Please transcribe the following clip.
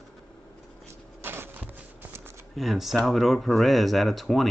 And Salvador Perez out of 20.